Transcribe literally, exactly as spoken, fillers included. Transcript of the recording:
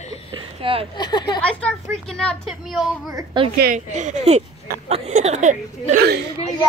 Okay. If I start freaking out, tip me over. Okay. You're gonna